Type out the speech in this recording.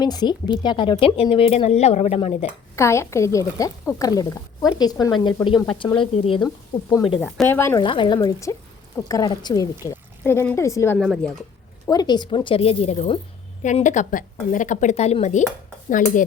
C, beta carotene എന്നിവയുടെ നല്ല ഉറവിടമാണിത്. കായ കഴുകിയെടുത്ത് കുക്കറിലിടുക. 1 ടീസ്പൂൺ മഞ്ഞൾപ്പൊടിയും പച്ചമുളക് കീറിയതും ഉപ്പും ഇടുക. വേവാനുള്ള വെള്ളമൊഴിച്ച് കുക്കർ അടച്ച് വേവിക്കുക. ഒരു 2 വിസിൽ വന്നാൽ മതിയാകും. 1 ടീസ്പൂൺ ചെറിയ ജീരകവും 2 കപ്പ്, 1.5 കപ്പ് എടുത്താലും മതി, നാളികേരം.